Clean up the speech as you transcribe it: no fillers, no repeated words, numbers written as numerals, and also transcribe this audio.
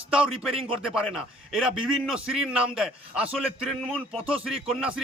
রাস্তাও রিপেয়ারিং করতে পারে না। এরা বিভিন্ন শ্রীর নাম দেয়। আসলে তৃণমূল পথশ্রী, কন্যাশ্রী।